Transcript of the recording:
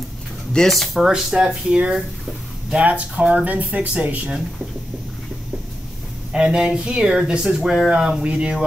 This first step here, that's carbon fixation. And then here, this is where we do